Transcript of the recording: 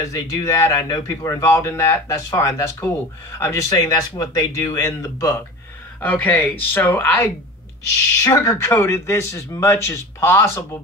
They do that. I know people are involved in that. That's fine. That's cool. I'm just saying that's what they do in the book. Okay, so I sugarcoated this as much as possible.